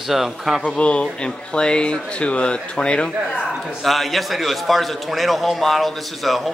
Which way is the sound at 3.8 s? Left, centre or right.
Centre.